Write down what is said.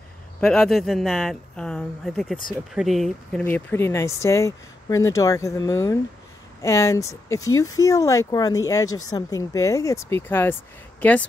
But other than that, I think it's going to be a pretty nice day. We're in the dark of the moon. And if you feel like we're on the edge of something big, it's because guess